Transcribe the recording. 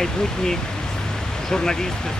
Майбутні журналісти.